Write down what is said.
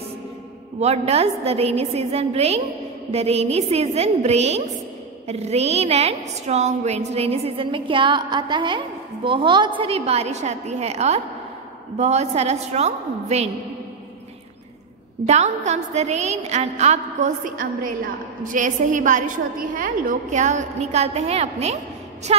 What does the rainy season bring? The rainy season brings rain and strong winds. Rainy season में क्या आता है? बहुत सारी बारिश आती है और बहुत सारा strong wind. Down comes the rain and up goes the umbrella. जैसे ही बारिश होती है लोग क्या निकालते हैं? अपने।